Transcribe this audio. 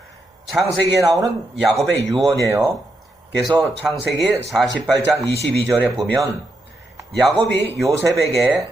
창세기에 나오는 야곱의 유언이에요. 그래서 창세기 48장 22절에 보면 야곱이 요셉에게